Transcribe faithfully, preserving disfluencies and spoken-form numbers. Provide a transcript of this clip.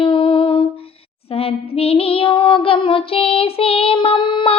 సద్వినియోగము చేసేమమ్మ.